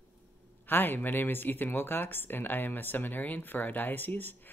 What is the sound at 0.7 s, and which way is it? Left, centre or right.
Speech, left.